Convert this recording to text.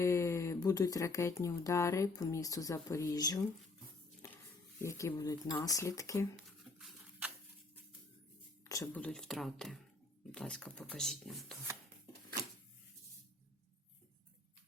Будуть ракетні удари по місту Запоріжжю. Які будуть наслідки? Чи будуть втрати? Будь ласка, покажіть нам то.